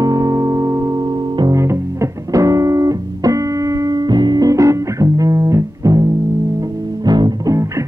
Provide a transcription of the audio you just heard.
(no speech)